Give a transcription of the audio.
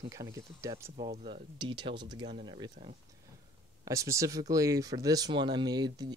Can kind of get the depth of all the details of the gun and everything. I specifically, for this one, I made the